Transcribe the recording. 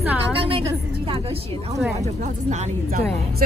刚刚那个司机大哥写，然后我完全不知道这是哪里，你知道吗？对。